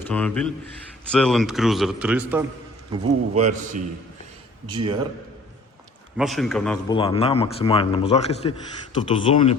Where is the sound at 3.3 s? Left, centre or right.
Right.